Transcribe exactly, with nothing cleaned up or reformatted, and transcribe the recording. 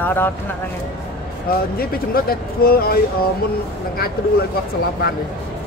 ដល់ថ្នាក់ហ្នឹង។ និយាយពីចំណុចដែលធ្វើឲ្យមុននឹងអាចផ្ដួលឲ្យគាត់ស្លាប់បាននេះ។